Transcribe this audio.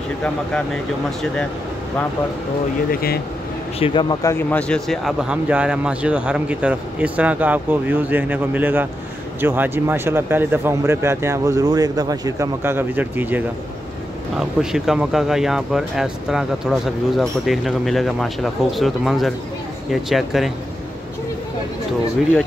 शिरका मक्का में जो मस्जिद है वहाँ पर, तो ये देखें शिरका मक्का की मस्जिद से अब हम जा रहे हैं मस्जिद हरम की तरफ। इस तरह का आपको व्यूज़ देखने को मिलेगा। जो हाजी माशाल्लाह पहली दफ़ा उम्रे पे आते हैं वो ज़रूर एक दफ़ा शिरका मक्का का विज़िट कीजिएगा। आपको शिरका मक्का का यहाँ पर इस तरह का थोड़ा सा व्यूज़ आपको देखने को मिलेगा। माशाल्लाह खूबसूरत मंज़र, ये चेक करें। तो वीडियो।